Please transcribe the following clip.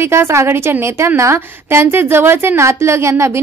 महाविकास आघाडीच्या नेत्यांना, त्यांचे जवळचे नातलग यांना.